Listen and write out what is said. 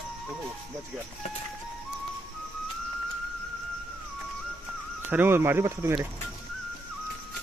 ओहो, बच गया। अरे वो मारी पत्थर मेरे।